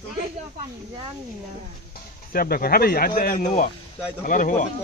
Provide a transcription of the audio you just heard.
জানি না। চ্যাপটা কর। হাবি আজ নোয়া। কালার হওয়া।